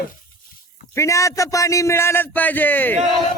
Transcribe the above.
पिण्याचं पाणी मिळालंच पाहिजे.